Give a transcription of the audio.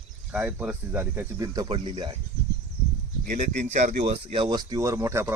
काय परिस्थिती झाली, त्याची भिंत पडलेली आहे. गेले 3-4 दिवस या वस्तीवर मोठ्या